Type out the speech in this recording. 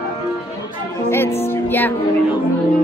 It's, yeah.